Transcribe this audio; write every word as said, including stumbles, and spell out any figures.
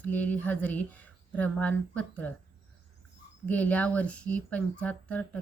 असलेली हजेरी प्रमाणपत्र. गेल्या वर्षी पंच्याहत्तर.